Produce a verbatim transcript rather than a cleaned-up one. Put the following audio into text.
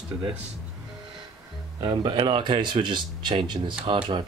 To this. Um, but in our case, we're just changing this hard drive.